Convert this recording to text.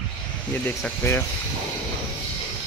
ये देख सकते हैं।